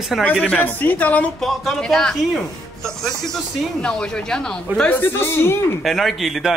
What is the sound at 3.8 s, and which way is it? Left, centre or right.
Speech, centre.